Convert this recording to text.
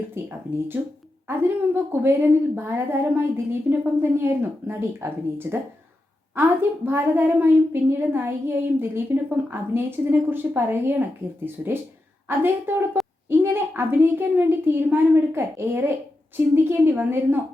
കീർത്തി അഭിനയിച്ചു. അതിനു മുമ്പ് കുബേരനിൽ ബാലതാരമായി ദിലീപിനൊപ്പം തന്നെയായിരുന്നു നടി അഭിനയിച്ചത്. ആദ്യം ബാലതാരമായും പിന്നീട് നായികയായും ദിലീപിനൊപ്പം അഭിനയിച്ചതിനെക്കുറിച്ച് പറയുകയാണ് കീർത്തി സുരേഷ്. അദ്ദേഹത്തോടൊപ്പം ഇങ്ങനെ അഭിനയിക്കാൻ വേണ്ടി തീരുമാനമെടുക്കാൻ ഏറെ ചിന്തിക്കേണ്ടി വന്നിരുന്നോ?